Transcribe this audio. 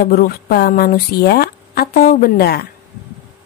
Berupa manusia atau benda.